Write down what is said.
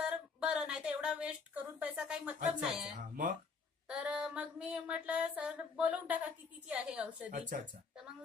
तर बरं, नाही तर एवढा वेस्ट करून पैसा काही मतलब नाही आहे. हा, मग? तर मग मी म्हटलं, सर, बोलवून टाका, कितीची आहे औषधी. अच्छा अच्छा तर मग.